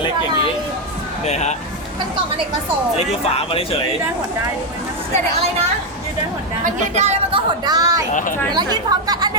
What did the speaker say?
เล็กอย่างนี้เนี่ยฮะ มันกล่องอเนกประสงค์ อันนี้คือฝามาเฉย ได้หดได้ด้วยนะคะ เดี๋ยวอะไรนะ ยืดได้หดได้ มันยืดได้แล้วมันก็หดได้ เดี๋ยวเรายืดพร้อมกันอัน